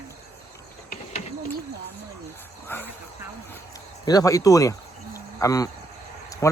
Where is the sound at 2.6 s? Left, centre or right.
Centre.